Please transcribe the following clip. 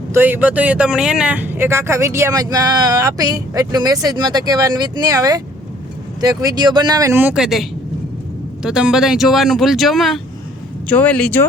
તો એ બધું તમને હે ને એક આખા વિડીયામાં જ આપી, એટલું મેસેજમાં તો કહેવાની રીત નહીં આવે. તો એક વિડીયો બનાવે ને મૂકી દે, તો તમે બધા જોવાનું ભૂલજો માં, જોવે લીજો.